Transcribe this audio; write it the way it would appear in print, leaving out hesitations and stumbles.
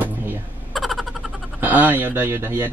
Iya. Ah, ya udah, ya udah, ya.